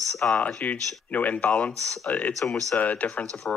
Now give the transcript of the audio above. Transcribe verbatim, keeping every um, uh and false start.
Uh, a huge, you know, imbalance. It's almost a difference of